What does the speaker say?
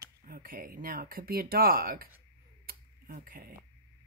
Okay, now it could be a dog. Okay.